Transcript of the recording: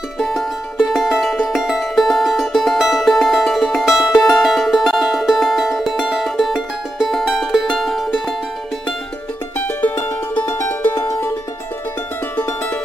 (no speech)